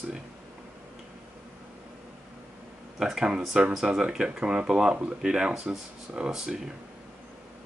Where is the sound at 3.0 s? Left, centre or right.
Centre.